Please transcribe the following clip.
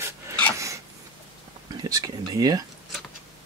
Let's get in here.